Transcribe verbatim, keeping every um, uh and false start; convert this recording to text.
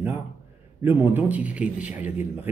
Le monde entier كاين شي حاجة ديال المغرب.